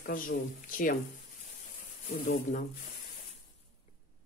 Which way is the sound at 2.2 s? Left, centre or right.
Left.